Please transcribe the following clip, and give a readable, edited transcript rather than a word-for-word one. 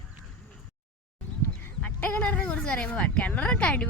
വട്ടക്കിണറിനെ കുറിച്ച് പറയുമ്പോൾ കിണറൊക്കെ.